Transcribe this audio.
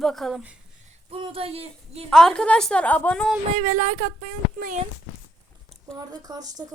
Bakalım. Bunu da yeni. Arkadaşlar, abone olmayı ve like atmayı unutmayın. Bu arada karşı takım.